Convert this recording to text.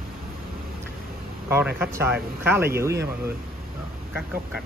Con này khách xài cũng khá là dữ nha mọi người. Đó, các góc cạnh.